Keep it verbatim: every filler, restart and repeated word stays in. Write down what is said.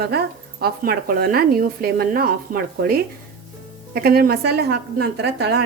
ಇವಾಗ ಆಫ್ ಮಾಡ್ಕೊಳ್ಳೋಣ. ನೀವು ಫ್ಲೇಮನ್ನು ಆಫ್ ಮಾಡ್ಕೊಳ್ಳಿ, ಯಾಕಂದರೆ ಮಸಾಲೆ ಹಾಕಿದ ನಂತರ ತಳ.